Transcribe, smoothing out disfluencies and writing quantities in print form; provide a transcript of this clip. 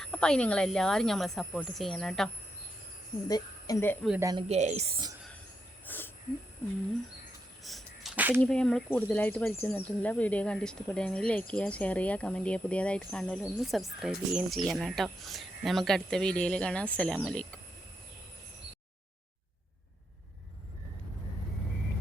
അപ്പോൾ അതിന് നിങ്ങളെല്ലാവരും നമ്മളെ സപ്പോർട്ട് ചെയ്യണം കേട്ടോ. ഇത് എന്റെ വീടാണ് ഗേയ്സ്. അപ്പം ഇനിയിപ്പോൾ നമ്മൾ കൂടുതലായിട്ട് വലിച്ചു നിന്നിട്ടില്ല. വീഡിയോ കണ്ട് ഇഷ്ടപ്പെടുകയാണെങ്കിൽ ലൈക്ക് ചെയ്യുക, ഷെയർ ചെയ്യുക, കമൻറ്റ് ചെയ്യുക. പുതിയതായിട്ട് കാണുമല്ലോ ഒന്ന് സബ്സ്ക്രൈബ് ചെയ്യുകയും ചെയ്യണം കേട്ടോ. നമുക്ക് അടുത്ത വീഡിയോയിൽ കാണാം. അസ്സലാമു അലൈക്കും.